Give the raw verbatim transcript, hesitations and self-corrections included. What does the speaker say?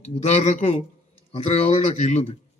ఉదాహరణకు అంతర్గాంలో నాకు ఇల్లు ఉంది.